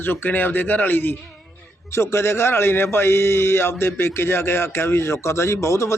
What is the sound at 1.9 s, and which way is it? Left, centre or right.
Speech, left.